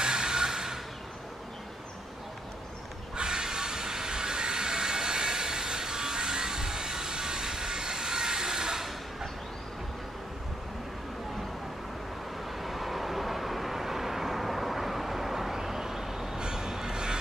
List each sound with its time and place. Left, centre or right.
0.0 s a sound: right
3.2 s train: right
12.5 s vehicle: centre
16.3 s train: right